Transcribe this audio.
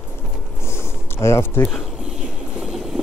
A ja w tych.